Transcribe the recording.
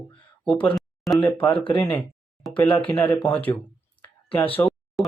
ઉપરના પુલને પાર કરીને હું પેલા કિનારે પહોંચ્યો. ત્યાં સૌ.